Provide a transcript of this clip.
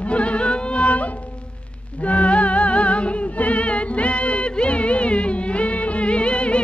Gamzeleri.